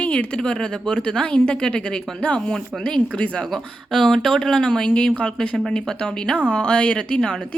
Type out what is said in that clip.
எடுத்துகிட்டு வர்றதை பொறுத்து தான் இந்த கேட்டகரிக்கு வந்து அமௌண்ட் வந்து இன்க்ரீஸ் ஆகும். டோட்டலாக நம்ம இங்கேயும் கால்குலேஷன் பண்ணி பார்த்தோம் அப்படின்னா 1400.